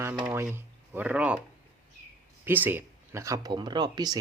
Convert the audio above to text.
ฮานอยรอบ พิเศษนะครับผมรอบพิเศ